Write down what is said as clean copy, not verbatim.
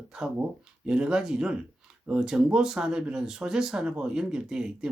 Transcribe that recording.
타고 여러 가지를 정보산업이라든 소재산업하고 연결되어 있기 때문에.